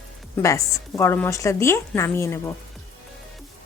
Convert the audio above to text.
ব্যাস, গরম মশলা দিয়ে নামিয়ে নেব।